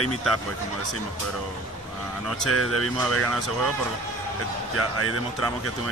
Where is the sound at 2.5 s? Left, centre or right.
Right.